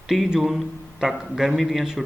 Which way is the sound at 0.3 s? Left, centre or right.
Centre.